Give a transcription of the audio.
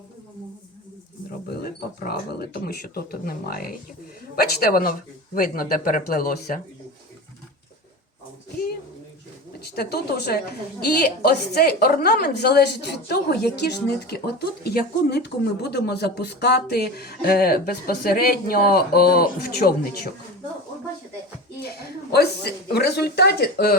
Зробили, поправили, тому що тут немає її. Бачите, воно видно, де переплелося. І бачите, тут уже. І ось цей орнамент залежить від того, які ж нитки отут і яку нитку ми будемо запускати безпосередньо в човничок. Ну, от бачите, і Ось в результаті.